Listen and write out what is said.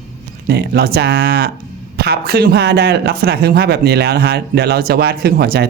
เนี่ยเราจะ พับครึ่งผ้าได้ลักษณะครึ่งผ้าแบบนี้แล้วนะคะ เดี๋ยวเราจะวาดครึ่งหัวใจ